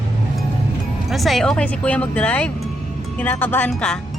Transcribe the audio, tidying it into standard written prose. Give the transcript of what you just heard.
Ano sa'yo, okay si kuya mag-drive? Kinakabahan ka?